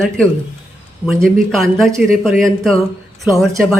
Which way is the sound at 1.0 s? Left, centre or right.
Centre.